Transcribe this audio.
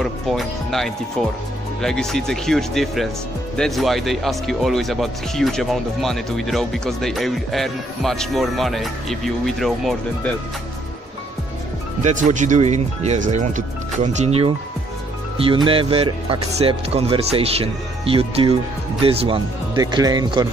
4.94. Like you see, it's a huge difference. That's why they ask you always about huge amount of money to withdraw, because they will earn much more money if you withdraw more than that. That's what you're doing. Yes, I want to continue. You never accept conversation. You do this one, decline conversation.